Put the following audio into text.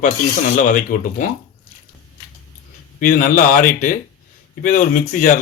10 நிமிஷம் நல்லா வதக்கி விட்டுப்போம். இப்போ இது நல்லா ஆறிட்டு இப்போ இதை ஒரு மிக்சி ஜாரில்.